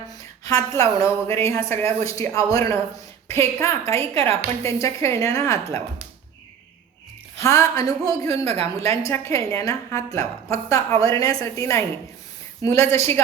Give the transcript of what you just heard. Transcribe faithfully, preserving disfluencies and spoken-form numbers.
हात लावणं वगैरे ह्या सगळ्या गोष्टी आवरणं, फेका, काही करा, पण त्यांच्या खेळण्यांना हात लावा. हा अनुभव घेऊन बघा, मुलांच्या खेळण्यांना हात लावा, फक्त आवरण्यासाठी नाही. मुलं जशी.